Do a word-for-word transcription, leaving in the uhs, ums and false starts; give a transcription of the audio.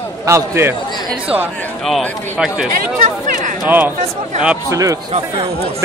Alltid. Är det så? Ja, faktiskt. Är det kaffe där? Ja, absolut. Kaffe och horse.